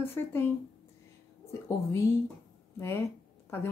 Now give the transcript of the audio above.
Você tem. Ouvir, né? Fazer.